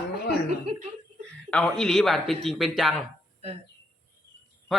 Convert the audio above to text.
เอาอีหลีบาดเป็นจริงเป็นจัง เออ